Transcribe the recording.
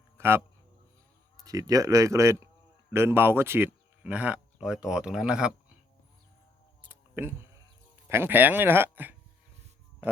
ครับ ฉีดเยอะเลยก็เลย เดินเบาก็ฉีดนะฮะรอยต่อตรงนั้นนะครับ เป็น แผงๆนี่นะฮะ